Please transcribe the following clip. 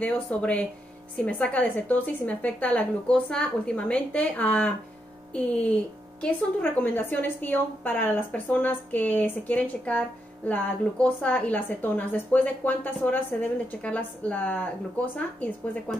Video sobre si me saca de cetosis, si me afecta la glucosa últimamente. Y qué son tus recomendaciones, tío, para las personas que se quieren checar la glucosa y las cetonas. ¿Después de cuántas horas se deben de checar la glucosa y después de cuántas?